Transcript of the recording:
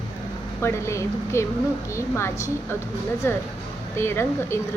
पडले धुके म्हणू की माझी अधू नजर. ते रंग.